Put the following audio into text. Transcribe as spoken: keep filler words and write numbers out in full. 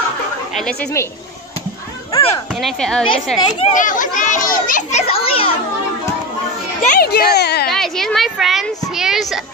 And this is me. And I feel, oh, this her. That was Addie. This is Aaliyah. Dang it! So, guys, here's my friends. Here's.